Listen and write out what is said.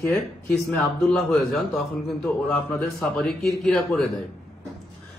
খিসমে আব্দুল্লাহ হয়ে যান, তখন কিন্তু ওরা আপনাদের সাফারি কিরকিরা করে দেয়।